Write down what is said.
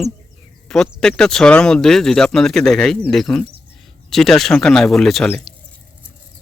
প্রত্যেকটা ছড়ার মধ্যে যদি আপনাদেরকে দেখাই, দেখুন চিটার সংখ্যা নাই বললে চলে।